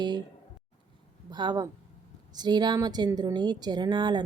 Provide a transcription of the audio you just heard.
భావం: శ్రీరామచంద్రుని చరణాలను.